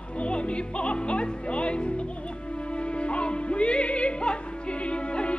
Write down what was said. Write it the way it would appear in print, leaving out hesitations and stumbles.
Доме по хозяйству, а вы гостей.